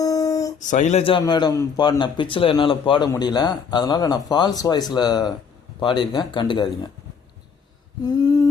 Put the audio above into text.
Shailaja madam பாடின பிச்சில் என்னால் பாட முடியல, அதனால் நான் ஃபால்ஸ் வாய்ஸில் பாடியிருக்கேன், கண்டுக்காதீங்க.